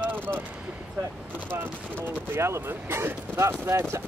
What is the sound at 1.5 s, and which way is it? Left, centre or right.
Speech, right.